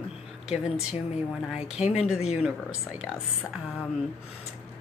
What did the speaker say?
Given to me when I came into the universe, I guess.